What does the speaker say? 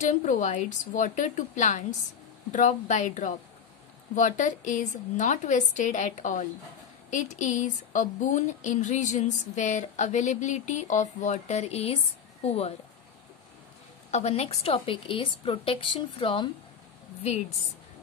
System provides water to plants drop by drop. Water is not wasted at all. It is a boon in regions where availability of water is poor. Our next topic is protection from weeds.